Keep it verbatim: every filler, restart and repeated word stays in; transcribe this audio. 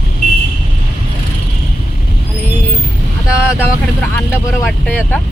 आणि आता दवाखान्यातून आणलं, बरं वाटतंय आता.